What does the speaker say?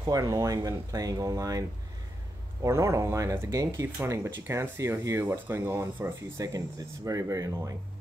Quite annoying when playing online, or not online, as the game keeps running but you can't see or hear what's going on for a few seconds. It's very, very annoying.